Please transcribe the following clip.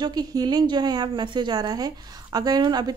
जो कि हीलिंग जो है यहाँ पे मैसेज आ रहा है। अगर इन्होंने अभी